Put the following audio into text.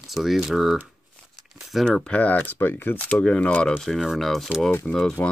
So these are thinner packs, but you could still get an auto, so you never know. So we'll open those ones.